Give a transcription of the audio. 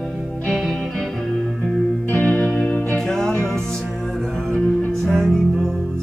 Colors in our tiny boats.